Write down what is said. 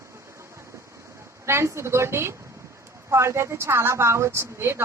Friends ఇదిగోండి, quality అయితే చాలా బాగా వచ్చింది.